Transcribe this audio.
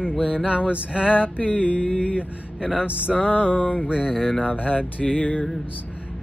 When I was happy, and I've sung when I've had tears.